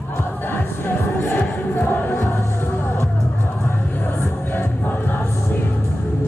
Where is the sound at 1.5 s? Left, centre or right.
Left.